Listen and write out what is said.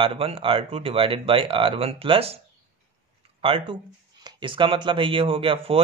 R1 R2 divided by R1 plus R2। इसका मतलब है ये हो गया 4।